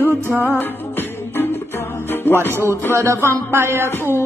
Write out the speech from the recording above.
Talk. Watch out for the vampires who.